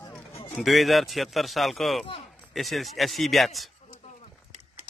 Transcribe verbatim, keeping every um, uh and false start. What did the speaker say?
दुई हजार छिहत्तर सालको SL SC batch.